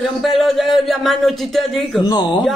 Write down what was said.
Rompe los dedos de la mano si te digo. No.